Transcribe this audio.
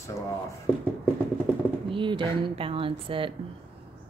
So off. You didn't balance it.